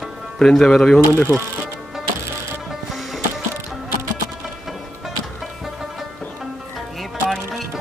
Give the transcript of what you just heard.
پرندے وغیرہ وی ہوندے، ݙیکھو۔ اے پاݨی دی۔